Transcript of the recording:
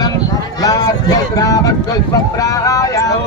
లాభ్యగ్రామస్వప్రాయ.